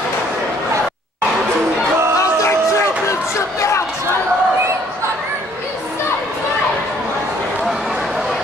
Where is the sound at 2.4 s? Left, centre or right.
Left.